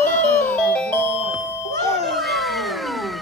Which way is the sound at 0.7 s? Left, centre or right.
Centre.